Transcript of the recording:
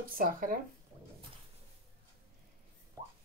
Сахара.